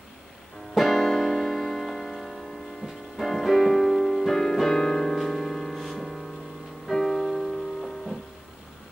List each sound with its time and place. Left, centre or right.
0.7 s music: centre